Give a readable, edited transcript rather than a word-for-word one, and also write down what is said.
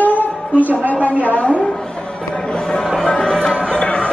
非常的欢迎。